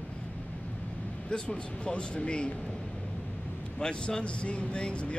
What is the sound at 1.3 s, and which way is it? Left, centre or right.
Speech, centre.